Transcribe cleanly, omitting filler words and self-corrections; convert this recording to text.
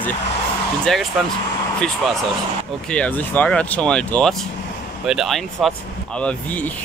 Bin sehr gespannt. Viel Spaß euch. Okay, also ich war gerade schon mal dort bei der Einfahrt, aber wie ich